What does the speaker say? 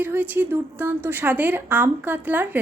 হয়েছি দুর্দান্ত স্বাদের আম কাতলার।